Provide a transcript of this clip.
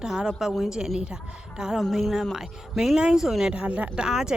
ဒါကတော့ပတ်ဝန်းကျင်အနေထားဒါကတော့ main လမ်းပါ။ Main line ဆိုရင်လည်းဒါတအားကျ